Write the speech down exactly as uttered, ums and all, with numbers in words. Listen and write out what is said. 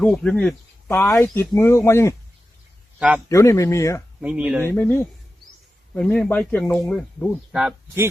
รูปอย่างนี้ตายติดมือออกมาอย่างนี้ ครับ เดี๋ยวนี้ไม่มีอะ ไม่มีเลย ไม่มี ไม่มีใบเกียงนงเลยดู ครับที่